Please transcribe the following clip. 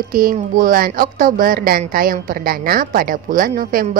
Syuting bulan Oktober dan tayang perdana pada bulan November.